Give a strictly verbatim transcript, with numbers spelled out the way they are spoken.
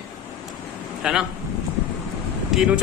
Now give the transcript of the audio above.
है ना, तीनों।